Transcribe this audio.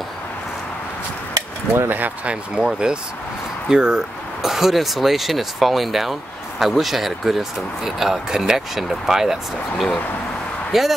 1.5 times more of this. Your hood insulation is falling down. I wish I had a good connection to buy that stuff new. Yeah, that.